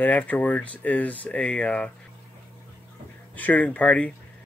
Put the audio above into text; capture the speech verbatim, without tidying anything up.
Then afterwards is a uh, shooting party.